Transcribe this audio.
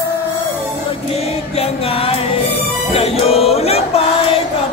จะคิดยังไง จะอยู่หรือไปก็